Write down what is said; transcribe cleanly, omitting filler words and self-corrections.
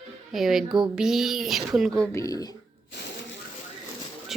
ये गोभी, फूल गोभी।